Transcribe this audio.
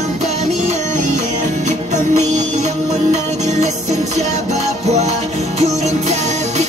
밤이야 yeah. 이 밤이 영원하길 내 손 잡아봐. 푸른 달빛.